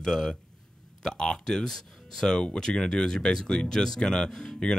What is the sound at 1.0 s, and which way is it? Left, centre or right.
Speech, centre.